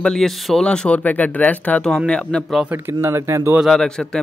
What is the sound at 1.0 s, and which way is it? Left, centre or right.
Speech, left.